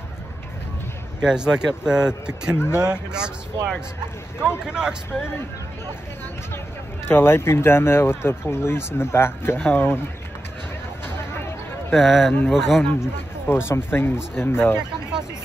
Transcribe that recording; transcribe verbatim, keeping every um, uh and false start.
You guys look up the, the Canucks. Canucks flags. Go Canucks, baby! Got a light beam down there with the police in the background. Then we're going for some things in the